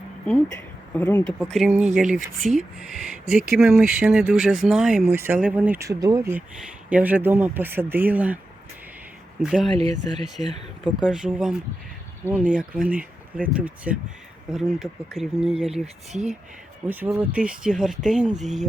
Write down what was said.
От ґрунтопокрівні ялівці, з якими ми ще не дуже знаємося, але вони чудові. Я вже вдома посадила. Далі зараз я покажу вам, вон як вони плетуться, ґрунтопокрівні ялівці. Ось волотисті гортензії.